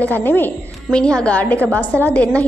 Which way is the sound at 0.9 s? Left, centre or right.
Centre.